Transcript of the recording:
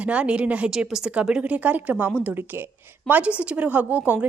ನೀರಿನ ಹೆಜ್ಜೆ ಪುಸ್ತಕ ಬಿಡುಗಡೆ ಕಾರ್ಯಕ್ರಮ ಮುಂದೂಡಿಕೆ. ಮಾಜಿ ಸಚಿವರು ಹಾಗೂ ಕಾಂಗ್ರೆಸ್.